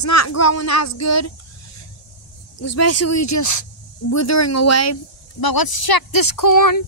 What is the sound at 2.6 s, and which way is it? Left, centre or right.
Speech, left.